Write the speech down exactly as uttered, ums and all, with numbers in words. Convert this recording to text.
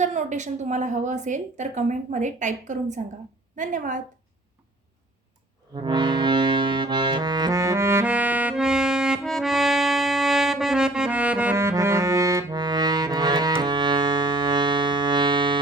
जर नोटेशन तुम्हाला हवं असेल तर कमेंटमध्ये टाईप करून सांगा. धन्यवाद.